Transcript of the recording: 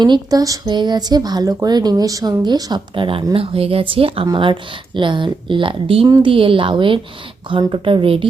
Minute 10 হয়ে গেছে, ভালো করে ডিমের সঙ্গে সবটা রান্না হয়ে গেছে। আমার ডিম দিয়ে লাউয়ের ঘন্টটা রেডি।